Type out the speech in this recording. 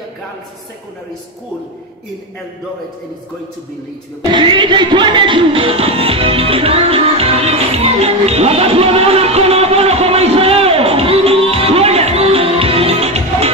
Girls Secondary School in Eldoret, and it's going to be lit. DJ, twende juu. Wangapi wameona mkono wa Bwana kwa maisha yao? Twende.